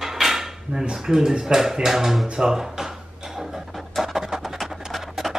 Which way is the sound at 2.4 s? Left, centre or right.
Centre.